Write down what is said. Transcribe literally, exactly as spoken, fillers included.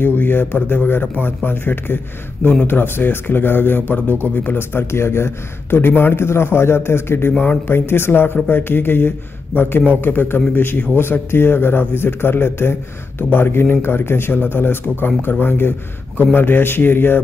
हुई है। पर्दे वगैरह पाँच पाँच फीट के दोनों तरफ से इसके लगाए गए हैं, पर्दों को भी प्लास्टर किया गया है। तो डिमांड की तरफ आ जाते हैं। इसकी डिमांड पैंतीस लाख रुपए की गई है। बाकी मौके पे कमी बेशी हो सकती है। अगर आप विज़िट कर लेते हैं तो बार्गेनिंग करके इंशाअल्लाह ताला इसको काम करवाएंगे। मुकम्मल रिहायशी एरिया है।